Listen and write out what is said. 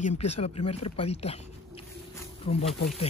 Y empieza la primera trepadita rumbo al Cuauhtémoc.